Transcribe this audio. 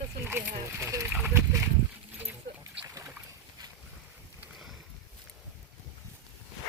लसूण घ्या.